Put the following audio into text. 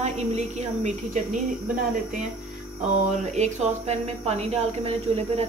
इमली की हम मीठी चटनी बना लेते हैं। और एक सॉस पैन में पानी डाल के मैंने चूल्हे पे रख।